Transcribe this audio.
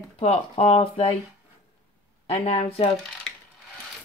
Port Harvey, and now.